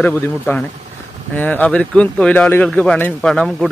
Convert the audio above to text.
ബുദ്ധിമുട്ടാണ്. അവർക്കും തൊഴിലാളികൾക്ക് പണം.